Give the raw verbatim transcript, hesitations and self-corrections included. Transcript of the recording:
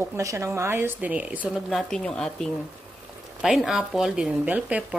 Cook na siya ng maayos. Then isunod natin yung ating pineapple, then bell pepper.